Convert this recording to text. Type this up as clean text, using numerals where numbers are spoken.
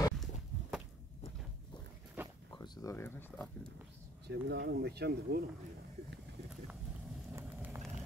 Koca doğru yanaş da afil. Cemil Ağa'nın mekanıdır oğlum.